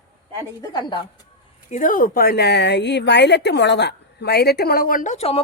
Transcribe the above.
ഞാൻ ഇത് കണ്ടോ, ഇത് പിന്നെ ഈ വയലറ്റ് മുളകാ. വയലറ്റ് മുളക് കൊണ്ട് ചുമ.